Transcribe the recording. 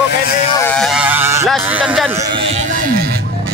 Last dyan.